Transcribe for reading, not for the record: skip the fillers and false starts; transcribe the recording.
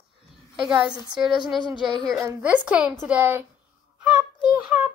Hey guys, it's Zero Destination J here, and this came today. Happy, happy.